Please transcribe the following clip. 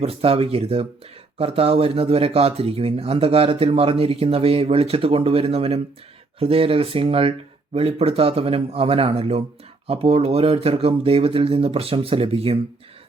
പ്രസ്താവിക്കരുത്. കർത്താവ് വരുന്നതുവരെ കാത്തിരിക്കുവിൻ. അന്ധകാരത്തിൽ മറഞ്ഞിരിക്കുന്നവയെ വെളിച്ചത്ത് കൊണ്ടുവരുന്നവനും ഹൃദയരഹസ്യങ്ങൾ വെളിപ്പെടുത്താത്തവനും അവനാണല്ലോ. അപ്പോൾ ഓരോരുത്തർക്കും ദൈവത്തിൽ നിന്ന് പ്രശംസ ലഭിക്കും.